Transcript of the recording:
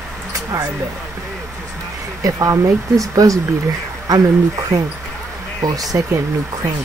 Alright, bet. If I make this buzzer beater, I'm a new crank. Well, second new crank.